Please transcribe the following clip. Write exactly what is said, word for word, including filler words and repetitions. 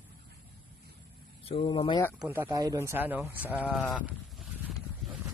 So mamaya punta tayo doon sa ano, sa.